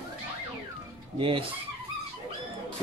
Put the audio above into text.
Yes.